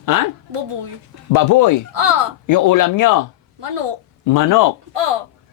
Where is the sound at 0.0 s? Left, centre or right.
Left.